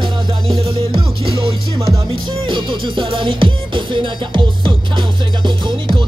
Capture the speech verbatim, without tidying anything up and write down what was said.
体に流れる黄色い血、まだ道の途中、さらに一歩背中押す感性がここに。